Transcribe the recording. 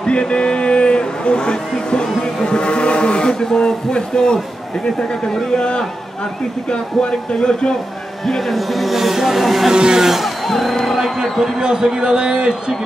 Viene un brinquito bien competitivo con los últimos puestos en esta categoría artística 48. Viene recibiendo los cuadros el Rainer Toribio, seguido de Chiqui.